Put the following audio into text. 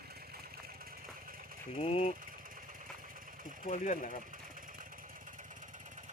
ถึง ทุกครัวเรือนนะครับ